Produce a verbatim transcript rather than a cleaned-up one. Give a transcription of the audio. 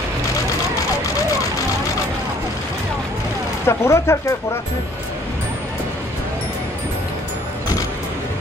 자, 볼하트 할까요? 볼하트.